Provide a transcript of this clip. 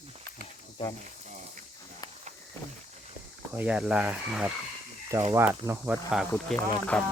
อาจารย์ ขออนุญาตลานะครับ เจ้าวาดเนาะวัดผากุดแก้วเรากลับ